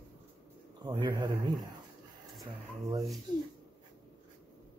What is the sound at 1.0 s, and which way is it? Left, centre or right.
Speech, centre.